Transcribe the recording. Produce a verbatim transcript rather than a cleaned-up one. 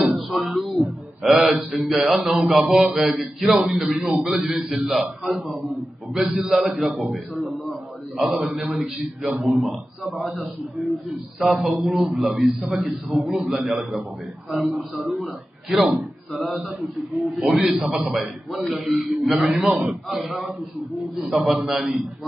Sallu. Ɛɛ annahum k'a fɔ kiraw ni nabi ɲumanw bɛɛ lajɛlen selila. Khalfahu. O bɛɛ selila Ala kira kɔfɛ. Sallallahu alayhi. Ala ka nɛɛma ni kisi dira mɔgɔw ma. Sab'ata sufufin. Safa wolonwula, u ye safa kɛ safa wolonwula de Ala kira kɔfɛ. Al-mursaluna. Kiraw. Salasatu sufufin. Olu ye safa saba ye. Wan nabiyyuna. Nabi ɲumanw. Arba'atu sufufin. Safa naani.